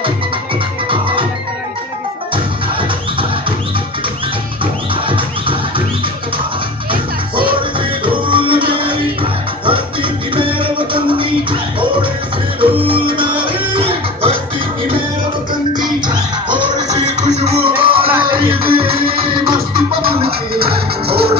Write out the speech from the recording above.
थोड़ी सी धूल मेरी धरती की मेरे वतन की, थोड़ी सी धूल मेरी धरती की मेरे वतन की, थोड़ी सी खुशबू थोड़ी सी मस्ती पवन की।